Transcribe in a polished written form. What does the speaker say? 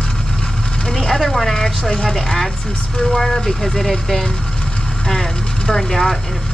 And the other one I actually had to add some screw wire because it had been burned out in a